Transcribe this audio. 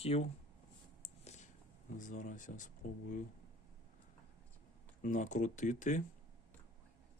Зараз я спробую накрутити.